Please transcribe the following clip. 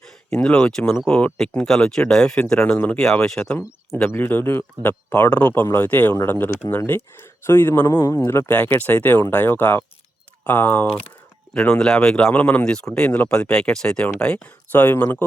ఇందులో వచ్చి మనకు టెక్నికల్ వచ్చి డయోఫెన్థిరాన్ అనేది మనకు 50% WW powder రూపంలో అయితే ఉండడం జరుగుతుందండి. సో ఇది మనము ఇందులో ప్యాకెట్స్ అయితే ఉంటాయి. ఒక 250 గ్రాములు మనం తీసుకుంటే ఇందులో 10 ప్యాకెట్స్ అయితే ఉంటాయి. సో అవి మనకు.